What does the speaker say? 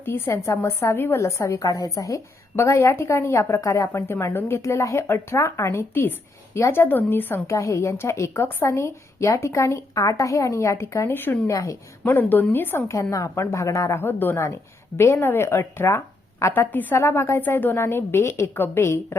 30 यांचा मसावी व लसावी काढायचा आहे. बघा, या ठिकाणी या प्रकारे आपण ते मांडून घेतलेलं आहे. 18 आणि 30 या ज्या दोन्ही संख्या आहे यांच्या एकक स्थानी या ठिकाणी 8 आहे आणि या ठिकाणी 0 आहे, म्हणून दोन्ही संख्यांना आपण भागणार आहोत दोनाने. बे नवे 18. आता 30ला भागायचं आहे दोनाने, बे एक बे.